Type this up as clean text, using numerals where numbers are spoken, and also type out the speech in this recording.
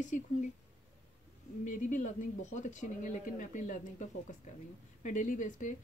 सीखूँगी। मेरी भी लर्निंग बहुत अच्छी नहीं है, लेकिन मैं अपनी लर्निंग पर फोकस कर रही हूँ। मैं डेली बेस पे।